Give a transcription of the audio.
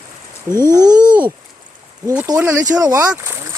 โอ้ โหตัวนั้นเลยเชื่อเหรอวะ